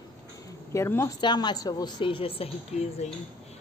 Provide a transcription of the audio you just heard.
Quero mostrar mais para vocês essa riqueza aí.